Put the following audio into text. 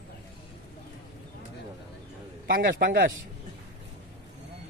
পাঙ্গাস পাঙ্গাস।